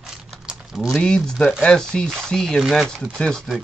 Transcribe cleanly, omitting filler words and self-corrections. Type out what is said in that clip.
Leads the SEC in that statistic.